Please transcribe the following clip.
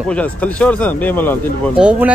Qo'shasiz, qilishaversin bemalol telefonni. Obuna.